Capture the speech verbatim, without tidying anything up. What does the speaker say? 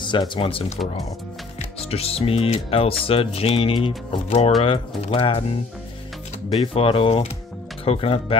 Sets once and for all. Mister Smee, Elsa, Genie, Aurora, Aladdin, Befuddle, Coconut